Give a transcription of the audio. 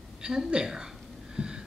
And there.